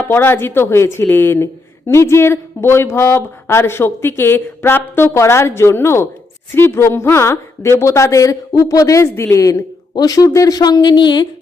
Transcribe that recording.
পরাজিত হয়েছিলেন। নিজের বৈভব আর শক্তিকে প্রাপ্ত করার জন্য শ্রী ব্রহ্মা দেবতাদের উপদেশ দিলেন, অসুরদের সঙ্গে নিয়ে।